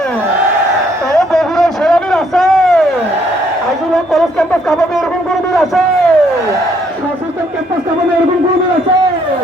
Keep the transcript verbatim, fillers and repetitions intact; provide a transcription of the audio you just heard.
এ বগুড়ার সেরা বীর আছে? আইজুল হক কলেজ ক্যাম্পাস কাঁপাবে এরকম কোন বীর আছে? সরস্বতী ক্যাম্পাস কাঁপাবে এরকম কোন বীর আছে?